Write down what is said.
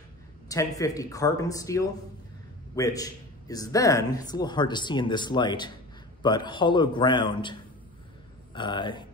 1050 carbon steel, which is then, it's a little hard to see in this light, but hollow ground.